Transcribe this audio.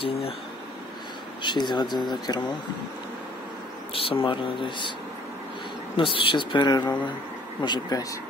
6 годин за кермом. Сумарно десь. Ну, ще з перервами, може 5.